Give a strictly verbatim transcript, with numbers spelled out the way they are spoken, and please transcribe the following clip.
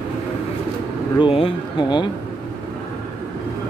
Room, home.